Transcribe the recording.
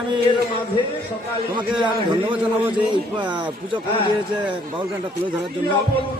তোমাকে আমি ধন্যবাদ জানাবো যে এই পূজা কমিটি যে বাউল গানটা তুলে ধরার জন্য।